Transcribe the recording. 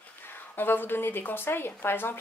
On va vous donner des conseils, par exemple.